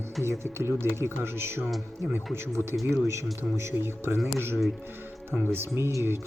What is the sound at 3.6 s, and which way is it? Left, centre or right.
Speech, right.